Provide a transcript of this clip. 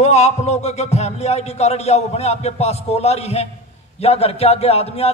तो आप लोगों के family ID card या वो बने, आपके पास कॉल आ रही है या घर के आगे आदमी आ।